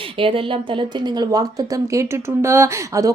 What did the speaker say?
ഏതെല്ലാം തലത്തിൽ നിങ്ങൾ വാഗ്ദത്തം കേട്ടിട്ടുണ്ട്, അതൊക്കെ.